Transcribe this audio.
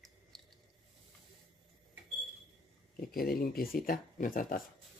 Que quede limpiecita nuestra taza.